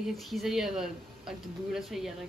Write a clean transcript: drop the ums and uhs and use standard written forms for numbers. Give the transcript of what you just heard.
He said he had like the Buddha said he had like.